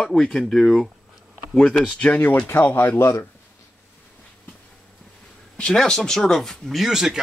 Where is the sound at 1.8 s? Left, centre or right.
Left.